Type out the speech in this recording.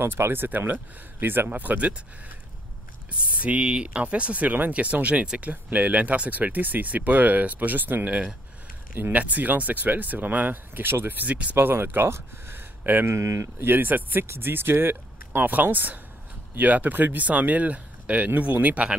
Entendu parler de ce terme-là, les hermaphrodites. En fait, ça, c'est vraiment une question génétique, là. L'intersexualité, c'est pas juste une attirance sexuelle, c'est vraiment quelque chose de physique qui se passe dans notre corps. Il y a des statistiques qui disent que en France, il y a à peu près 800 000 nouveau-nés par année.